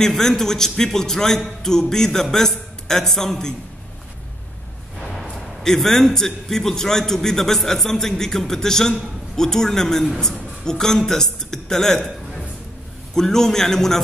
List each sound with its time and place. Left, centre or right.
0.0 s a man's voice: centre
5.0 s a man's voice: centre
13.1 s a man's voice: centre